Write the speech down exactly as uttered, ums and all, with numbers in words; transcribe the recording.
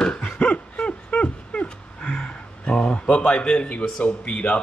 Uh, But by then he was so beat up.